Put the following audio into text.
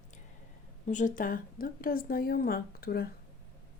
Może ta dobra znajoma, która